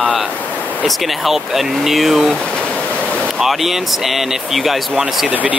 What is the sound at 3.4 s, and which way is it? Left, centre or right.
Speech, centre.